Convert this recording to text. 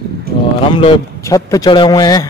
और हम लोग छत पे चढ़े हुए हैं।